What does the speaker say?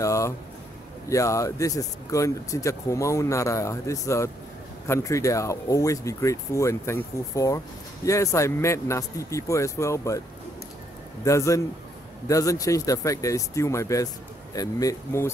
Yeah, this is going 진짜 고마운 나라야. This is a country that I'll always be grateful and thankful for. Yes, I met nasty people as well, but doesn't change the fact that it's still my best and most.